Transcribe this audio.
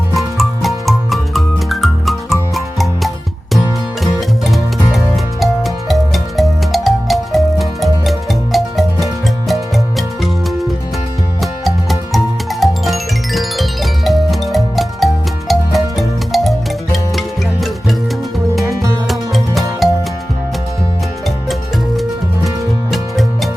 เราอยู่กันข้างบนด้านบนแล้วเรามองลงไปค่ะ